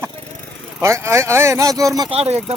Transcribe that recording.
अय ना जोर मग काढ एकदम.